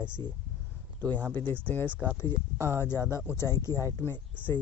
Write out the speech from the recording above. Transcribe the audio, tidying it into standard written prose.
ये। तो यहाँ पे देखते हैं गाइस काफ़ी ज़्यादा ऊंचाई की हाइट में से।